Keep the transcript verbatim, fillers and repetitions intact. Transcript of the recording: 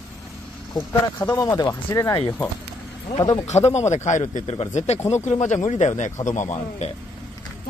こっから門真までは走れないよ。門門真まで帰るって言ってるから、絶対この車じゃ無理だよね、門真なんて。